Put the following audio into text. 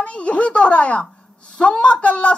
ने यही दोहराया, सुम्मा कल्ला।